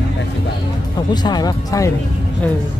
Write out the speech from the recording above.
80 บาท ของผู้ชายปะใช่เลยเออ